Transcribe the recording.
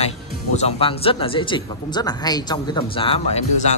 Một dòng vang rất là dễ chỉnh và cũng rất là hay trong cái tầm giá mà em đưa ra.